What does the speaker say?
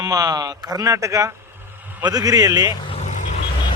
ನಮ್ಮ ಕರ್ನಾಟಕ ಮಧುಗಿರಿಯಲ್ಲಿ.